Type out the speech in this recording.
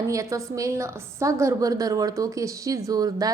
आणि याचा स्मेल ना असा घरभर दरवळतो की अशी जोरदार.